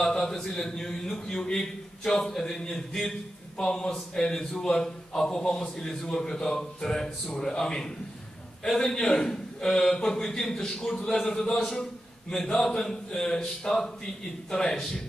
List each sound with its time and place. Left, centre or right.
0.0 s a man's voice: centre